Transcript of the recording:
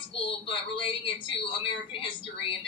School, but relating it to American history.